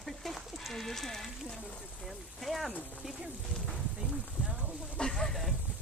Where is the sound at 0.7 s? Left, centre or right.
Centre.